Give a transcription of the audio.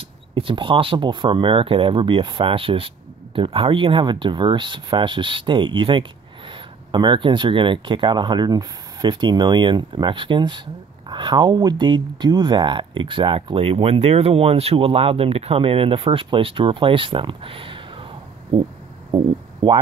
It's impossible for America to ever be a fascist. How are you going to have a diverse fascist state? You think Americans are going to kick out 150 million Mexicans? How would they do that exactly when they're the ones who allowed them to come in in the first place to replace them? Why